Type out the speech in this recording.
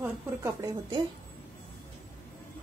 भरपूर कपडे होते.